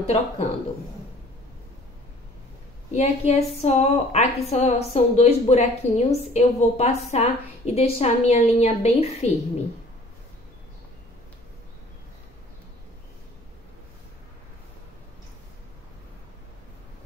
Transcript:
Trocando. E aqui só são dois buraquinhos, eu vou passar e deixar a minha linha bem firme.